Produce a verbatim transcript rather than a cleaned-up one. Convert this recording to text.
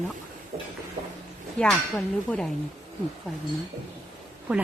เนาะ ญาติเพิ่นหรือผู้ใดนี่นี่ไฟกันนะ